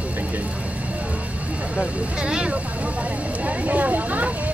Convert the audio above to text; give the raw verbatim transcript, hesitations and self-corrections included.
Thank you.